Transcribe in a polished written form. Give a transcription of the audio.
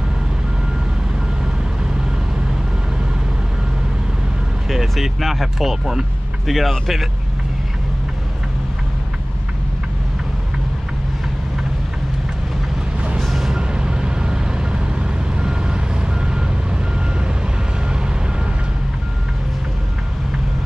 Okay, see, now I have pull up room to get out of the pivot.